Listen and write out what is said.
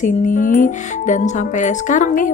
Sini dan sampai sekarang nih.